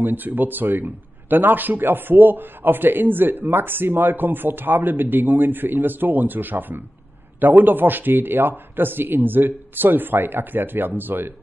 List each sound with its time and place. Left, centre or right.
0.0 s speech: right